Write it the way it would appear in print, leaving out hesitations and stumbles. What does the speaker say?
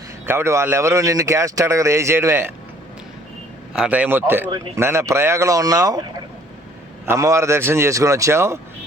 కాబట్టి వాళ్ళెవరూ నిన్ను క్యాస్ట్ అడగరు, వేసేయడమే ఆ టైం వస్తే. నాన్న ప్రయాగలో ఉన్నాం, అమ్మవారి దర్శనం చేసుకుని వచ్చాం.